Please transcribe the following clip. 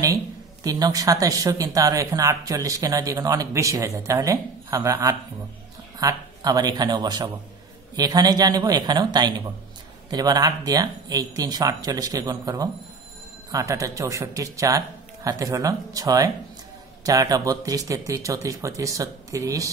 নেই, 3 নং 2700, কিন্তু আরও এখানে 48কে 9 দিয়ে গুণ অনেক বেশি হয়ে যায়, তাহলে আমরা 8 নিব। 8 আবার এখানেও বসাবো, এখানে যা নিব এখানেও তাই নিব। তাহলে এবার 8 দিয়া এই 348কে গুণ করবো, 8 8 64 4, হাতের হলো 6, 4 8 32, 33, 34, 35, 36।